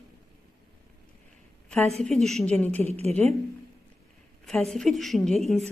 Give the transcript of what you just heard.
Felsefi düşünce nitelikleri. Felsefi düşünce insanın